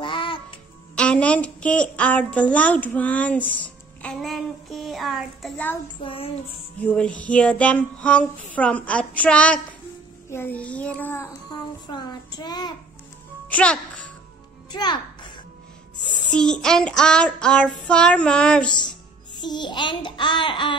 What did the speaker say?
Black. N and K are the loud ones. N and K are the loud ones. You will hear them honk from a truck. You'll hear a honk from a truck. Truck. Truck. C and R are farmers. C and R are